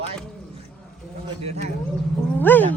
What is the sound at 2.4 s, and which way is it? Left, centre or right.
Speech, centre.